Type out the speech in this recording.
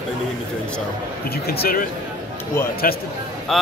They need anything. So, did you consider it? What? Tested?